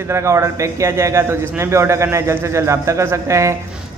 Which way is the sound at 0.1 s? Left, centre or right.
Right.